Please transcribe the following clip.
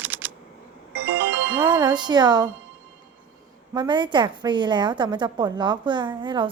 ว่าแล้วเชียว มันไม่ได้แจกฟรีแล้ว แต่มันจะปลดล็อกเพื่อให้เรา